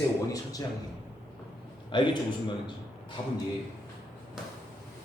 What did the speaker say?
원이 첫째 항이에요. 알겠죠, 무슨 말인지? 답은 얘.